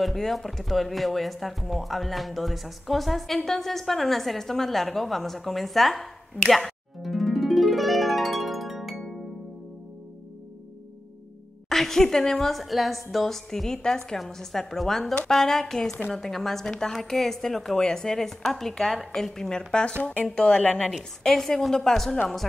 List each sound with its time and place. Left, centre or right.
0.0 s speech: centre
3.4 s a sound: centre
11.7 s a woman's voice: centre
19.7 s speech: left
21.3 s a woman's voice: centre